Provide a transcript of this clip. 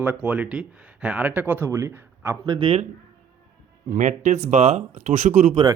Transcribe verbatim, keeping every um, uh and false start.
Quality. হ্যাঁ, আরেকটা কথা বলি, আপনাদের ম্যাট্রেস বা তোষকের উপরে।